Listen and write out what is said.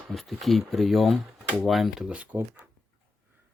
Ось такий прийом. Ховаємо телескоп.